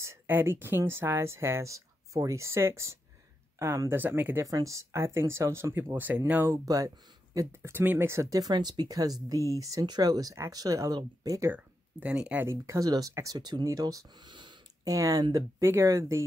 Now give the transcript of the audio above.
Addi king size has 46. Does that make a difference? I think so. Some people will say no, but to me it makes a difference because the Sentro is actually a little bigger than the Addi because of those extra two needles. And the bigger the